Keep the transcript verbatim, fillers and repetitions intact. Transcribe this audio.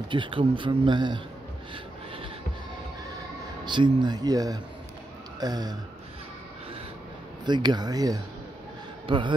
I've just come from uh, seeing the, uh, uh, the guy, uh, but I